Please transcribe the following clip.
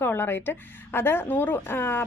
ഉള്ള റേറ്റ്. അത് 100.